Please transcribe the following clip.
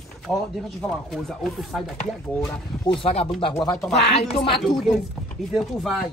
Ó, deixa eu te falar uma coisa. Ou tu sai daqui agora, ou os vagabundos da rua vai tomar tudo isso Vai tomar tudo. Então tu vai.